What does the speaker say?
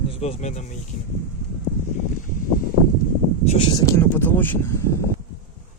Гніздо з медом ми її кинемо. Все, ще закину потолочину.